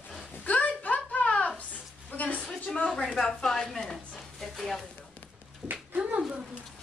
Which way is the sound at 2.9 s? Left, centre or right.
Centre.